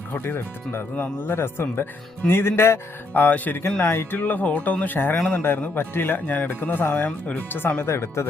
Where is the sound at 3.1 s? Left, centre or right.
Left.